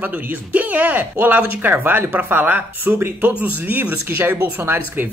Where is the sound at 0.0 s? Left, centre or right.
Right.